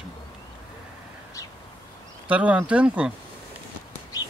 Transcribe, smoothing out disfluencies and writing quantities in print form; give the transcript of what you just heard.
Вторую антенку.